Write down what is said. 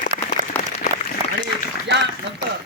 आणि यानंतर.